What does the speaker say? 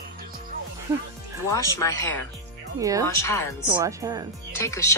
Wash my hair. Yeah. Wash hands. Wash hands. Take a shower.